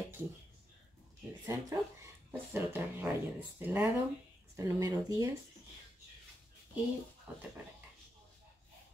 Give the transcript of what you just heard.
Aquí, en el centro, vas a hacer otra raya de este lado, hasta el número 10 y otra para acá.